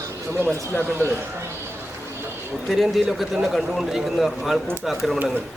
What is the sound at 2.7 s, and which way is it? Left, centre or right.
A man's voice, centre.